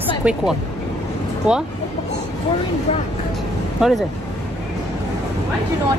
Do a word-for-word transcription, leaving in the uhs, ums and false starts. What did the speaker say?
Quick one. What? Foreign rack. What is it? Why do you not?